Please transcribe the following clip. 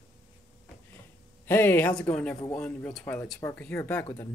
Hey, how's it going, everyone? Real Twilight Sparkle here, back with